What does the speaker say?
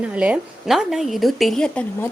அதனால நான் தான் ஏதோ தெரியாதனமா.